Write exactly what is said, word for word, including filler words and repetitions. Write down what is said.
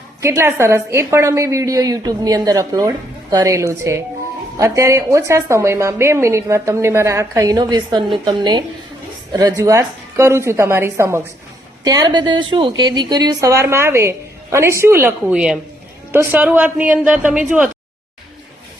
કેટલા સરસ, એ પણ અમે વિડીયો યુટ્યુબની અંદર અપલોડ કરેલું છે. અત્યારે ઓછા સમયમાં, બે મિનિટમાં તમને મારા આખા ઇનોવેશનનું તમને રજૂઆત કરું છું તમારી સમક્ષ. ત્યારબાદ શું કે દીકરીઓ સવારમાં આવે અને શું લખવું એમ, તો શરૂઆતની અંદર તમે જુઓ.